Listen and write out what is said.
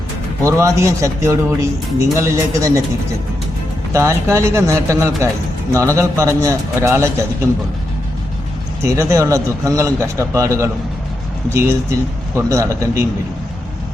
പൂർവാധികം ശക്തിയോടുകൂടി നിങ്ങളിലേക്ക് തന്നെ തിരിച്ചെത്തും. താൽക്കാലിക നേട്ടങ്ങൾക്കായി നുണകൾ പറഞ്ഞ് ഒരാളെ ചതിക്കുമ്പോൾ സ്ഥിരതയുള്ള ദുഃഖങ്ങളും കഷ്ടപ്പാടുകളും ജീവിതത്തിൽ കൊണ്ടു നടക്കേണ്ടിയും വരും.